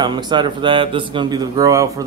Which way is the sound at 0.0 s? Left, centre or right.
Centre.